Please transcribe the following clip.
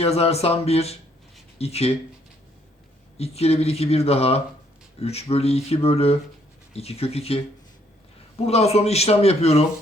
Yazarsam 1, 2, 2 kere 1 2 1 daha 3 bölü 2 bölü 2 kök 2. Buradan sonra işlem yapıyorum.